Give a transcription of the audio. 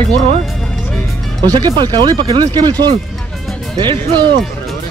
Gorro, ¿eh? Sí. O sea que para el calor y para que no les queme el sol. ¡Eso!